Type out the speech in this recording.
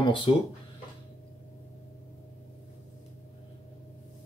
Morceaux.